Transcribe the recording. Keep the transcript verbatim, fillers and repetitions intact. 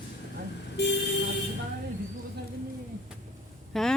Ha?